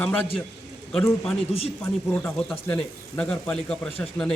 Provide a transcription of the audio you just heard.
साम्राज्य, गढूळ पाणी, दूषित पाणी पुरवठा होत असल्याने नगरपालिका प्रशासनाने.